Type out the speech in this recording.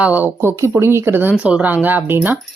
கொக்கி புடுங்கிக்கிறதுன்னு சொல்றாங்க அப்படின்னா,